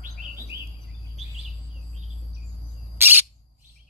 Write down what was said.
(no speech)